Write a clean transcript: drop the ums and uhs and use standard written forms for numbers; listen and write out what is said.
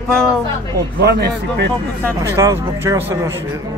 Pa od 12:15. A šta, zbog čega ste došli?